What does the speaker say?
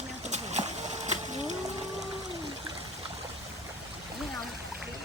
ไม่เอา